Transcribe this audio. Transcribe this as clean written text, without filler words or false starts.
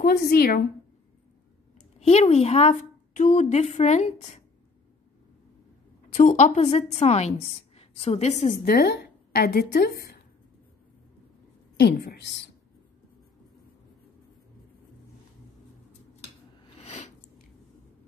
Equals 0. Here we have two opposite signs. So this is the additive inverse.